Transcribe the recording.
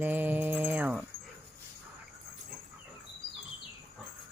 แล้ว